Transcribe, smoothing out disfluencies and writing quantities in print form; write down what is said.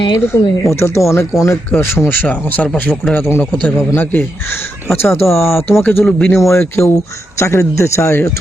এরকমই। ওটা তো অনেক অনেক সমস্যা, 4-5 লক্ষ টাকা তোমরা কোথায় পাবে নাকি? আচ্ছা, তো তোমাকে যদি বিনিময়ে কেউ চাকরি দিতে চায়,